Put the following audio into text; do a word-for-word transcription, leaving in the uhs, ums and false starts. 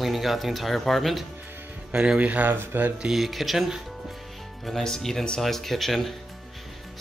Cleaning out the entire apartment. Right here we have the kitchen. We have a nice eat-in sized kitchen.